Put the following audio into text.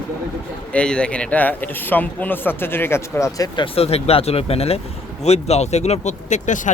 এই যে দেখেন, এটা এটা সম্পূর্ণ সাচ্চা জরির কাজ করা আছে, টার্সেল থাকবে আঁচলের প্যানেলে উইথ ব্লাউজ। এগুলোর প্রত্যেকটা শাড়ি।